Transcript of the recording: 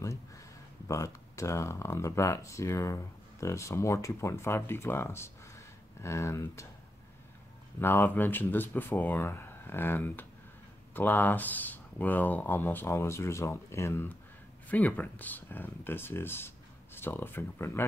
But on the back here, there's some more 2.5D glass. And now I've mentioned this before, and glass will almost always result in fingerprints, and this is still a fingerprint.